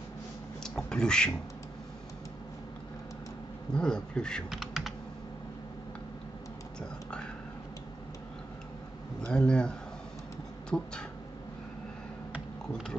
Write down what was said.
Плющим. Да, плющим. Так. Далее тут Ctrl.